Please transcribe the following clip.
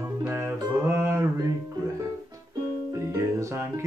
I'll never regret the years I'm